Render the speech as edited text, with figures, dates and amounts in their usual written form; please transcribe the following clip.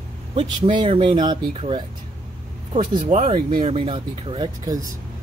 Which may or may not be correct. Of course, this wiring may or may not be correct because